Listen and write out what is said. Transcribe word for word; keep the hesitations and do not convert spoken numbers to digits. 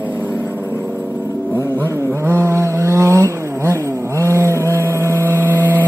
(no speech)